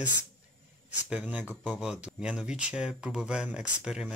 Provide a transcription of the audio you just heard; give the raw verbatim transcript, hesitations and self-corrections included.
Jest z pewnego powodu. Mianowicie próbowałem eksperymentować.